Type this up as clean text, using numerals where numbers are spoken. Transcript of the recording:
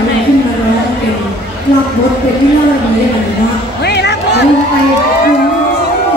ขึ้นมาร้องเป็นรับบทเป็นวิลาวดีได้แบบนี้เนาะ เฮ้ยรับ ลงไป